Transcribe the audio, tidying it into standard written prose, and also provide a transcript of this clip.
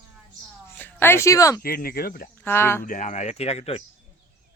અય શિવમ. શીર નીકળ્યો બેટા. હા. શીર ઉડે આમ રેતી રાખી તોય.